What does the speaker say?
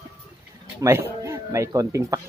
May konting.